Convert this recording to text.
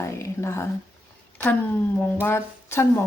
นะคะ ท่านมอง